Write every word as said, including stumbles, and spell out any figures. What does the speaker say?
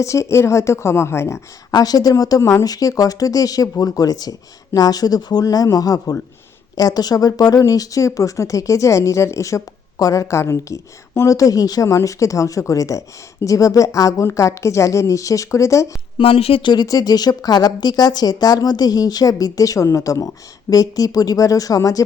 এর হয়তো ক্ষমা হয় না। আরশাদের মতো মানুষকে কষ্ট দিয়ে সে ভুল করেছে। না শুধু ভুল নয়, মহাভুল। এত সবের পরেও নিশ্চয়ই প্রশ্ন থেকে যায়, নীরার এসব করার কারণ কি? মূলত হিংসা মানুষকে ধ্বংস করে দেয়। যেভাবে আগুন কাঠকে জ্বালিয়ে নিঃশেষ করে দেয়, মানুষের চরিত্রে যেসব খারাপ দিক আছে তার মধ্যে হিংসা বিদ্বেষ অন্যতম। ব্যক্তি, পরিবার ও সমাজে।